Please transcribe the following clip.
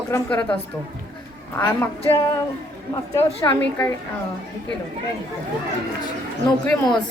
उपक्रम करत असतो. मागच्या मागच्या वर्षी आम्ही काय हे केलं होतं, काय नोकरी महोत्सव.